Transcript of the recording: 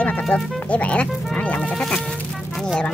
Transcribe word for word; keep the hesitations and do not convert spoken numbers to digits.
Ma thuật luôn, giấy vẽ đó. Đó, hy vọng mình sẽ thích nè. Đó, như vậy là bạn.